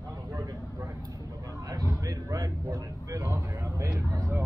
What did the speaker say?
I don't know where I got the bracket from. I actually made a bracket for it and it fit on there. I made it myself.